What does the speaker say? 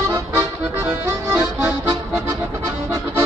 (no speech)